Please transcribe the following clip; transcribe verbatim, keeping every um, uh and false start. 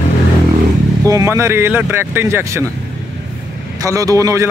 Common rail direct injection, تھلوں دو نوزل۔